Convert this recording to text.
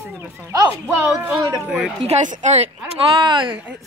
Oh, well, only the four of you guys. All right.